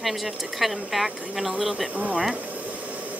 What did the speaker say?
Sometimes you have to cut them back even a little bit more.